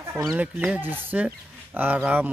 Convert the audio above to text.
खोलने के लिए, जिससे आराम।